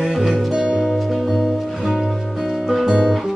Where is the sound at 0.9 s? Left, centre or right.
Centre.